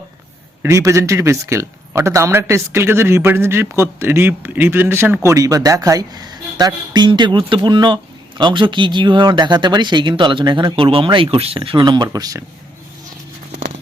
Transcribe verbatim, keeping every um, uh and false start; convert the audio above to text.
Representative scale. অর্থাৎ আমরা একটা স্কেলকে যদি রিপ্রেজেন্টেটিভ রিপ্রেজেন্টেশন করি বা দেখাই, তার তিনটে গুরুত্বপূর্ণ অংশ কী কীভাবে আমরা দেখাতে পারি, সেই কিন্তু আলোচনা এখানে করবো আমরা এই কোশ্চেন, ষোলো নম্বর কোশ্চেন।